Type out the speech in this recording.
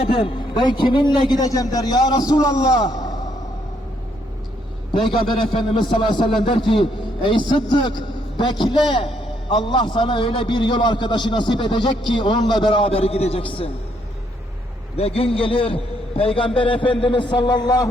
Ben kiminle gideceğim der ya Resulallah. Peygamber Efendimiz sallallahu aleyhi ve sellem der ki, ey Sıddık, bekle. Allah sana öyle bir yol arkadaşı nasip edecek ki onunla beraber gideceksin. Ve gün gelir Peygamber Efendimiz sallallahu